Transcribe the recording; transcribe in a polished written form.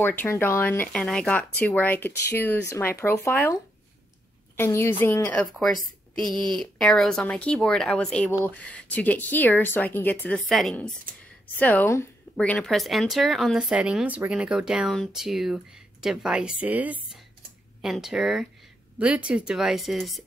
Turned on, and I got to where I could choose my profile, and using, of course, the arrows on my keyboard, I was able to get here so I can get to the settings. So we're going to press enter on the settings. We're going to go down to devices, enter, Bluetooth devices.